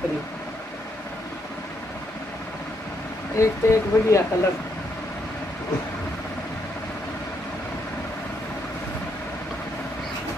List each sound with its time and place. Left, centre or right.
3.3 s speech: left